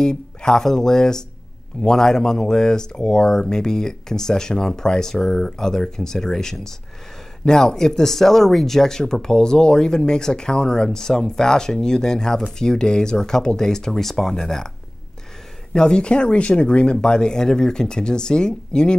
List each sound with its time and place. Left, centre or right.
0.0 s speech: centre
15.7 s speech: left